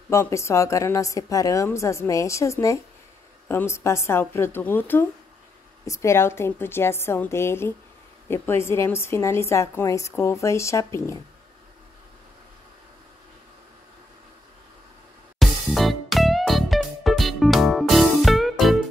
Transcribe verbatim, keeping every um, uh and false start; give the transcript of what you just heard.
Bom, pessoal, agora nós separamos as mechas, né? Vamos passar o produto, esperar o tempo de ação dele. Depois iremos finalizar com a escova e chapinha.